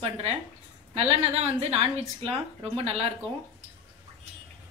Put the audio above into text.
பண்ணுறேன். நல்லெண்ணெய் தான் வந்து நான்வெஜ்க்கெலாம் ரொம்ப நல்லாயிருக்கும்.